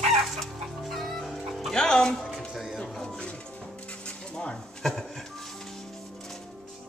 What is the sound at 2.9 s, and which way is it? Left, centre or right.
Music, centre.